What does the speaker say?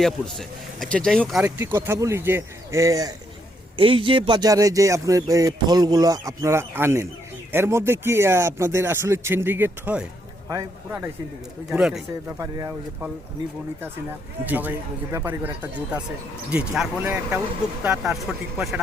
পড়ছে। আচ্ছা, যাই হোক, আরেকটি কথা বলি যে এই যে বাজারে যে আপনার ফলগুলো আপনারা আনেন, এর মধ্যে কি আপনাদের আসলে সিন্ডিকেট হয়? হয়, পুরাটাই সিন্ডিকেট। ওই যে পুরাটাই। আইতাছে ব্যাপারীরা, ওই যে ফল নিব নিতাছি না, সবাই ওই যে ব্যাপারী করে একটা জুট আছে, জি জি। যার ফলে একটা উদ্যোক্তা তার সঠিক পয়সাটা।